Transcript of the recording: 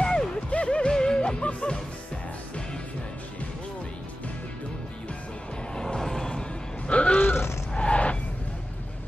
You make yourself sad. You can't change fate, but don't feel so bad.